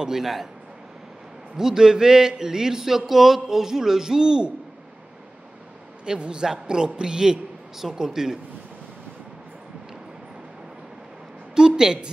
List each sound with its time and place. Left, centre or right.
0.0 s a man's voice: centre
1.6 s a man's voice: centre
6.0 s a man's voice: right
11.5 s a sound: centre